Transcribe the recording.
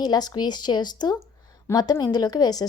ఇలా స్క్వీజ్ చేస్తూ మొత్తం ఇందులోకి వేసేసుకోవాలి.